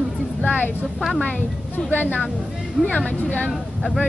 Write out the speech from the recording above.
With his life. So far, my children and me and my children are very.